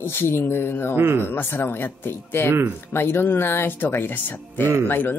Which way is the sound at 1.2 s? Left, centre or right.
Left.